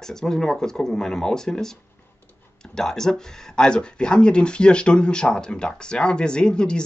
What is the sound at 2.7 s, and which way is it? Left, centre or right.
Speech, centre.